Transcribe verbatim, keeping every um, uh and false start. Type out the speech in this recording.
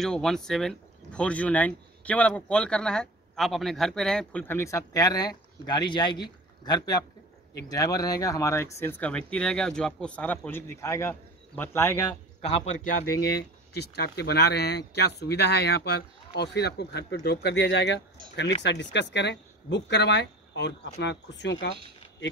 Zero one seven four zero nine. केवल आपको call करना है। आप अपने घर पे रहें, फुल फैमिली के साथ तैयार रहें, गाड़ी जाएगी घर पे, आपके एक ड्राइवर रहेगा, हमारा एक सेल्स का व्यक्ति रहेगा जो आपको सारा प्रोजेक्ट दिखाएगा, बतलाएगा कहाँ पर क्या देंगे, किस टाइप के बना रहे हैं, क्या सुविधा है यहाँ पर, और फिर आपको घर पर ड्रॉप कर दिया जाएगा। फैमिली के साथ डिस्कस करें, बुक करवाएं और अपना खुशियों का। एक।